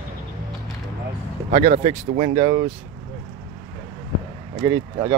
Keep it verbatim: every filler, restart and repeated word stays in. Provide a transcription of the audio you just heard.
I gotta fix the windows. I gotta, I got.